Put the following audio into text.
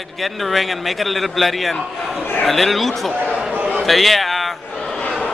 Get in the ring and make it a little bloody and a little rootful. So yeah.